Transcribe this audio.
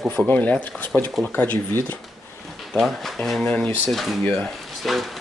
O fogão elétrico, você pode colocar de vidro, tá? And then you said the stove.